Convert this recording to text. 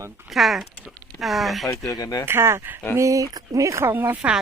ค่ะ เดี๋ยวค่อยเจอกันนะ ค่ะ มีของมาฝาก